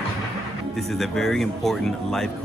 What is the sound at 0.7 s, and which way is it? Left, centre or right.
Speech, centre.